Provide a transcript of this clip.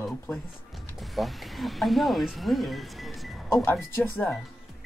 Please. The fuck? I know, it's weird. Oh, I was just there.